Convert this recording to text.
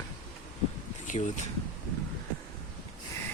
Такі от.